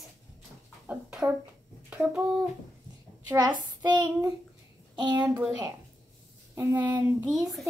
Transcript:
A purple dress thing and blue hair. And then these